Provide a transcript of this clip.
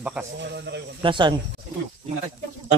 Bakas. Nasaan?